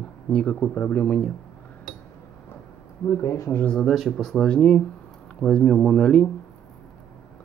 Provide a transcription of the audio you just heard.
Никакой проблемы нет. Ну и, конечно же, задача посложнее. Возьмем монолинь.